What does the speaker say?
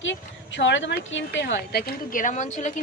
কি শহরে তোমার কিনতে হয়, তা কিন্তু গ্রাম অঞ্চলে।